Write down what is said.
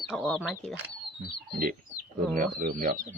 เอาออกมาทีละ นี่เริ่มแล้ว เริ่มแล้ว